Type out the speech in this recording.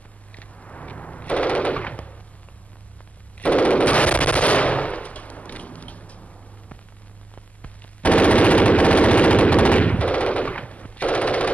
(no speech)